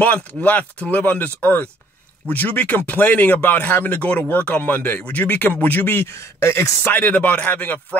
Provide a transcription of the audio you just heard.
Month left to live on this earth, would you be complaining about having to go to work on Monday? Would you be excited about having a